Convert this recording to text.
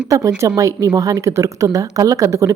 ఇంత మంచి అమ్మాయి నీ మొహానికి దొరుకుతుందా? కళ్ళకద్దుకుని.